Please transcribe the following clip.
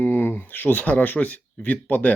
що зараз щось відпаде.